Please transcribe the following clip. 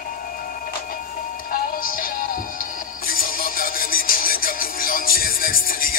View from a balcony, bullet the blue lawn chairs next to the.